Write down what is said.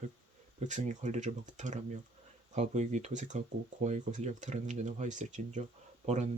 백성의 권리를 박탈하며 과부에게 토색하고 고아의 것을 약탈하는 자는 화 있을진저. 벌하는.